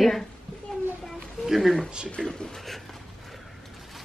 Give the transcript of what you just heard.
Give me my shoe.